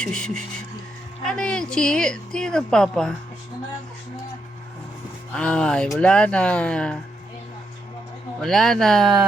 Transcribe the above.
Ano yan, Chi? Tingin ng Papa. Ay, wala na. Wala na.